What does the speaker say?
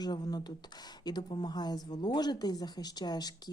Воно тут і допомагає зволожити, і захищає шкіру.